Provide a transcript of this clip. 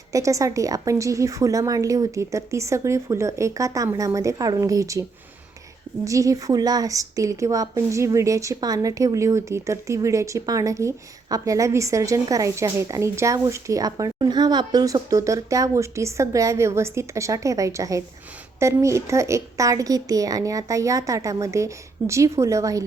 त्याच्यासाठी आपण जी ही फुलं मांडली होती तर ती सगळी फुलं एका ताम्हणामध्ये काढून घ्यायची. जी ही फुलं असतील किंवा आपण जी विड्याची पानं ठेवली होती तर ती विड्याची पानं ही आपल्याला विसर्जन करायची आहेत आणि ज्या गोष्टी आपण पुन्हा वापरू शकतो तर त्या गोष्टी सगळ्या व्यवस्थित अशा ठेवायच्या आहेत. तर मी इथं एक ताट घेते आणि आता या ताटामध्ये जी फुलं वाहिली.